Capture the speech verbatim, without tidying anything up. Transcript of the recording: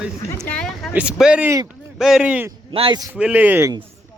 It's very very nice feelings.